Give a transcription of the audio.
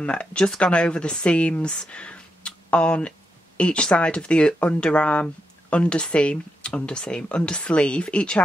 Just gone over the seams on each side of the underarm, undersleeve, each